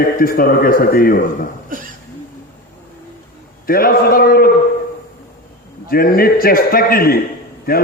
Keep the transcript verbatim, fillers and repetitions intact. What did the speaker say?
एकतीस तालुक्यासाठी ही योजना, त्याला सुद्धा विरोध. ज्यांनी चेष्टा केली त्या.